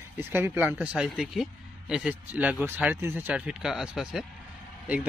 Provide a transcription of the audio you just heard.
इसका भी प्लांट का साइज देखिए, ऐसे लगभग 3.5 से 4 फीट का आसपास है एकदम।